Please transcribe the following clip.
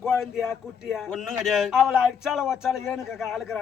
குழந்தையா குட்டியா ஒண்ணும் கிடையாது. அவளை அடிச்சாலும் வச்சாலும் ஏன்னு கேட்க ஆளுக்கிறான்.